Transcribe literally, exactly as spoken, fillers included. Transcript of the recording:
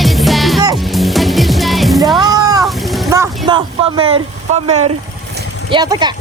Обижается. Ля! На, на, помер, помер. Я така.